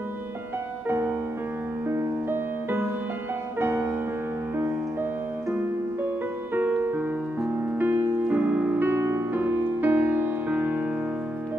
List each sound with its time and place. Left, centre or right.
0.8 s music: right
3.5 s music: right
6.5 s music: right